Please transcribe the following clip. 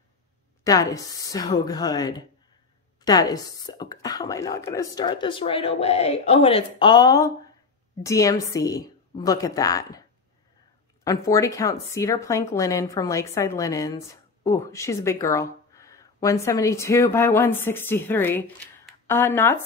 That is so good. That is so good. How am I not going to start this right away? Oh, and it's all DMC. Look at that. On 40 count cedar plank linen from Lakeside Linens. Ooh, she's a big girl. 172 by 163. Not